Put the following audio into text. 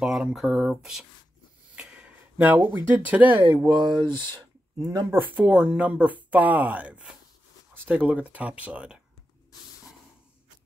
Bottom curves. Now, what we did today was number 4, number 5. Let's take a look at the top side.